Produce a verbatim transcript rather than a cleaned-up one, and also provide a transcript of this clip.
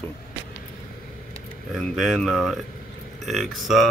And then uh, Exa.